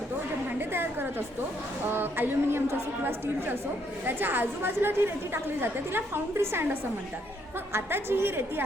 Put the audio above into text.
जे भांडे तयार करत असतो, ॲल्युमिनियमचे असो किंवा स्टीलचे असो, त्याच्या आजूबाजूला जी रेती टाकली जाते तिला फाउंड्री सँड असं म्हणतात. मग आता जी ही रेती